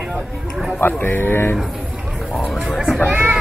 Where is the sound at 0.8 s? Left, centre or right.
Left.